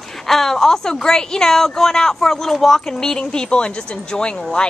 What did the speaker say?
Also great, you know, going out for a little walk and meeting people and just enjoying life.